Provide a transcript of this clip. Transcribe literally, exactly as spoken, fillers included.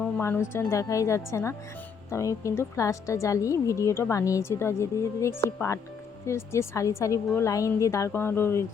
মানুষজন দেখাই যাচ্ছে না। তো আমি কিন্তু ফ্ল্যাশটা জ্বালিয়ে ভিডিওটা বানিয়েছি। তো যেতে যেতে দেখছি পাটের যে সারি সারি পুরো লাইন দিয়ে দাঁড় করানো।